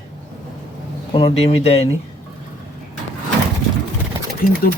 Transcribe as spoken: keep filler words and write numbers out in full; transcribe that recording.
কোনো ডিমই দেয়নি, কিন্তু।